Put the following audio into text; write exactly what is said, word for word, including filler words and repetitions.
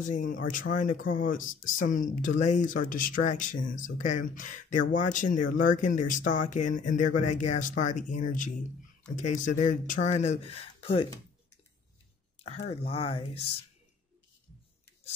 Or trying to cause some delays or distractions, okay? They're watching, they're lurking, they're stalking, and they're gonna gaslight the energy, okay? So they're trying to put her lies.